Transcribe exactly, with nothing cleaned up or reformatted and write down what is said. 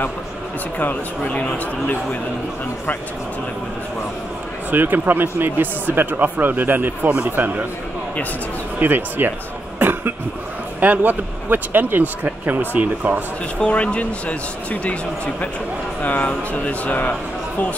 But it's a car that's really nice to live with and, and practical to live with as well. So you can promise me this is a better off-roader than the former Defender? Yes, it is. It is, yes. And what the, which engines ca- can we see in the cars? So there's four engines. There's two diesel, two petrol. Um, so there's uh, four.